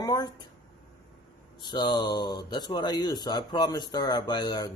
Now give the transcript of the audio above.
Walmart. So that's what I use. So I promised her I buy her a